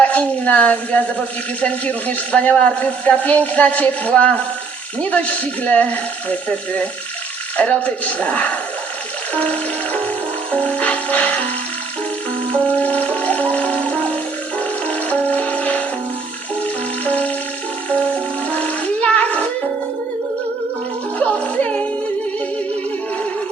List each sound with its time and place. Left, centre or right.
0.0 s a man's voice: left
12.6 s music: left
17.1 s music: left
21.4 s music: left